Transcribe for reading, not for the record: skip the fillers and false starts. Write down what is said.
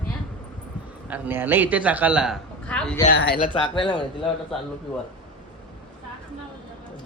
अरे न्या ना इथे चाकाला. तिच्या आईला चाकण्याला म्हणे, तिला वाटतं चाललो पिवाला.